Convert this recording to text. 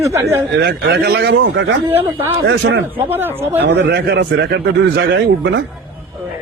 রেখা লাগাবো কাকা? এ শোনেন, আমাদের রেখার আছে, রেখারটা যদি জায়গায় উঠবে না।